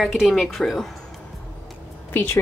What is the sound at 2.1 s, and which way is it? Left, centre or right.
Speech, left.